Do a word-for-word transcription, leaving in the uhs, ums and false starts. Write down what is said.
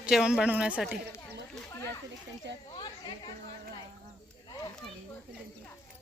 जेवण बनवण्यासाठी.